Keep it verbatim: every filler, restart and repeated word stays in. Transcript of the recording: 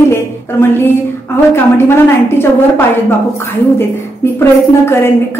दिले तर म्हणली अहो का, म्हणली मला नाईन्टीच्या वर पाहिजेत बापू, काही होते मी प्रयत्न करेन, मी.